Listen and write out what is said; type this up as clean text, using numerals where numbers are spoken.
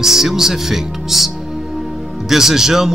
Seus efeitos. Desejamos